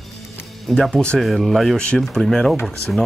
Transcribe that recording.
Ya puse el IO Shield primero porque si no